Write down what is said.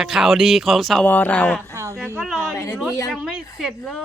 ข่าวดีของสวเรา แต่ก็รออยู่รถยังไม่เสร็จเล